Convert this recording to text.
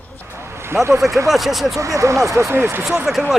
Надо закрывать все сельсоветы у нас в Красноярске, все закрывать.